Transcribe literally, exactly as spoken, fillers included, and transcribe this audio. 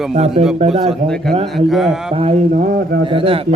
ถ้าเป็นไปได้ของพระให้แยกไปเนาะเราจะได้เตรียม